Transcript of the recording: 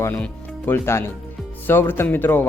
ભૂલતા નહીં. સૌપ્રથમ મિત્રો.